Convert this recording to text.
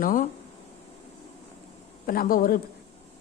இப்போ நம்ம ஒரு